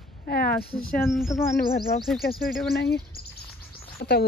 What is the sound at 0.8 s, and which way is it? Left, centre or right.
Speech, centre.